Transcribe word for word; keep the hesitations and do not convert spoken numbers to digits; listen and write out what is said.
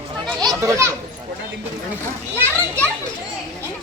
అడ్డు పెట్టుకో.